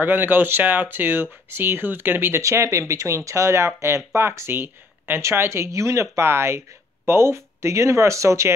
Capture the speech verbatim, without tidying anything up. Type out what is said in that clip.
Are gonna go shout out to see who's gonna be the champion between Turnout and Foxy, and try to unify both the Universal Champion.